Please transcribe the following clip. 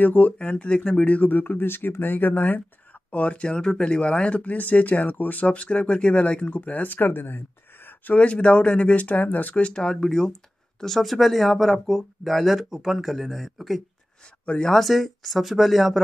Video को and तक देखना, वीडियो को बिल्कुल भी स्किप नहीं करना है। और चैनल पर पहली बार आए हैं तो प्लीज़ से चैनल को सब्सक्राइब करके बेल आइकन को प्रेस कर देना है। So guys, without any waste time let's go start video. तो सबसे पहले यहाँ पर आपको डायलर ओपन कर लेना है, ओके। और यहाँ से सबसे पहले यहाँ पर